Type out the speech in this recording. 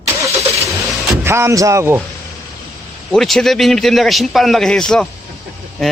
감사하고 우리 최 대표님 때문에 내가 신바람 나게 했어.